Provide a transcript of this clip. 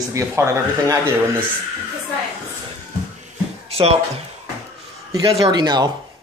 To be a part of everything I do in this. So, you guys already know.